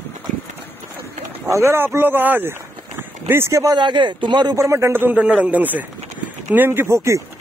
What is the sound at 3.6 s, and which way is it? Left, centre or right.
Speech, right.